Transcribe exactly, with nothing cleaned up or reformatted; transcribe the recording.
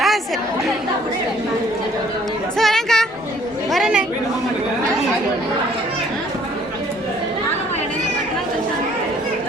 ஆ சரி சரி, வரேன்க்கா, வரேனே.